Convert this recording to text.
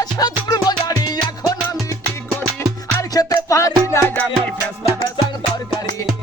জুড়লো জানি, এখন আমি কি করি? আর খেতে পারি না আমি ফেসলা ফেসাং তরকারি।